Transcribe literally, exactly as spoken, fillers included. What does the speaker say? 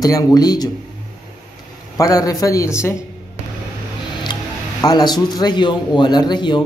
Triangulillo, para referirse a la subregión o a la región.